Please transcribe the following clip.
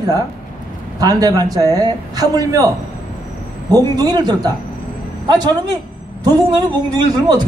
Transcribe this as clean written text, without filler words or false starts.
반대 반자에 하물며 몽둥이를 들었다. 아, 저놈이 도둑놈이 몽둥이를 들면 어떻게?